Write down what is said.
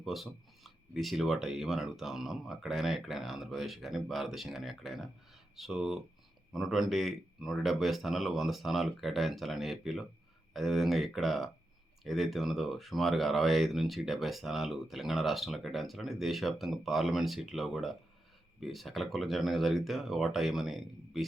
కోసం బీసీలు వాటా ఏమని అడుగుతా ఉన్నాం. అక్కడైనా ఎక్కడైనా, ఆంధ్రప్రదేశ్ కానీ భారతదేశం కానీ ఎక్కడైనా. సో ఉన్నటువంటి 170 స్థానాల్లో 100 స్థానాలు కేటాయించాలని ఏపీలో, అదేవిధంగా ఇక్కడ ఏదైతే ఉన్నదో సుమారుగా 65 నుంచి 70 స్థానాలు తెలంగాణ రాష్ట్రంలో కేటాయించాలని, దేశవ్యాప్తంగా పార్లమెంట్ సీట్లో కూడా సకల కుల జనగణన జరిగితే వాటా ఏమని బీసీ.